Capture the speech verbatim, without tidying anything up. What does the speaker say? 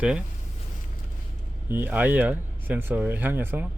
때 이 IR 센서를 향해서.